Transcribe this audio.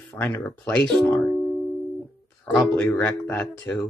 Find a replacement. Probably wreck that too.